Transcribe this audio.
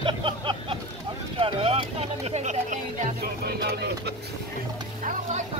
I'm just trying to hug. Don't let me take that thing down there. I don't like.